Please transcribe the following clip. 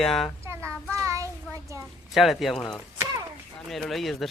या. चला, बाय मजा. शाळेत या म्हणा. आम्ही आलेलो आहे.